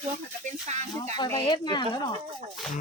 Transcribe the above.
ผัวข้อยก็เป็นช่างคือกัน ข้อยไปเฮ็ดงานแล้วเนาะ